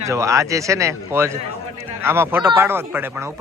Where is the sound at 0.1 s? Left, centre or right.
Centre.